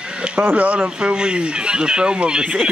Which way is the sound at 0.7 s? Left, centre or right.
Right.